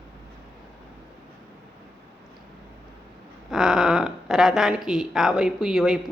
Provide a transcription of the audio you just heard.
రథానికి ఆ వైపు ఈ వైపు.